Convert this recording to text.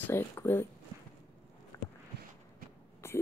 Like really.